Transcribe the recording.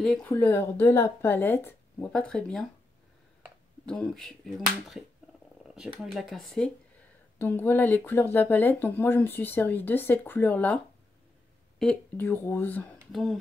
Les couleurs de la palette, on voit pas très bien. Donc je vais vous montrer. J'ai pas envie de la casser. Donc voilà les couleurs de la palette. Donc moi je me suis servi de cette couleur là et du rose. Donc.